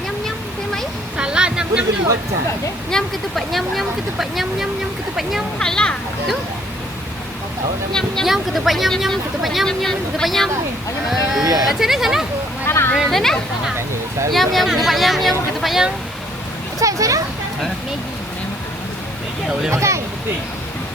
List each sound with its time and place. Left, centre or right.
0.3 s a sound: centre
1.1 s vehicle: centre
2.9 s speech: centre
5.5 s a child's voice: centre
7.9 s a child's voice: centre
8.3 s speech: centre
12.6 s a sound: left
13.1 s speech: centre
16.8 s speech: right
19.7 s speech: right